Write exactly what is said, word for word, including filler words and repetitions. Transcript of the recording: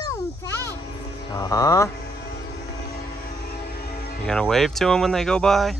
Uh-huh. You gonna wave to them when they go by?